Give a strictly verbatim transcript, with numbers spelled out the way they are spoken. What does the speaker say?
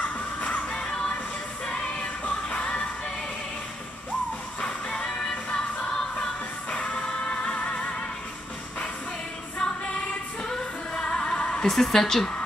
This is such a